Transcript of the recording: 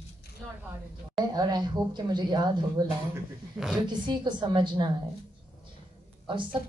Not hard at all. और I hope कि मुझे याद हो वो लाइन जो किसी को समझ ना आए और सब।